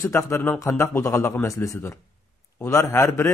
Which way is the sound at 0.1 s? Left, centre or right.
Left.